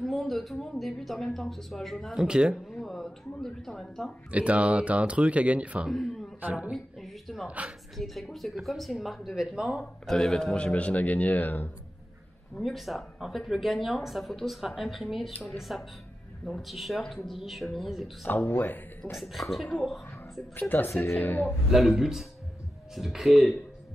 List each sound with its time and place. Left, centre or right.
0.0 s speech: centre
2.1 s speech: centre
2.5 s speech: centre
4.3 s speech: right
6.7 s speech: centre
7.4 s speech: right
8.0 s speech: centre
10.0 s a man's voice: centre; by 11.7 s left
12.5 s speech: centre
18.2 s speech: left
19.1 s speech: centre
20.5 s speech: left
21.6 s speech: centre